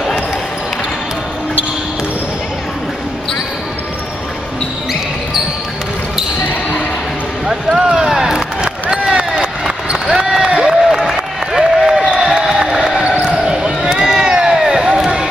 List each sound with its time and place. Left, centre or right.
7.7 s a sound: centre
8.1 s crowd: centre
8.9 s run: right; by 11.1 s centre
11.5 s applause: centre
12.2 s crowd: centre
13.2 s basketball bounce: centre
13.8 s a sound: centre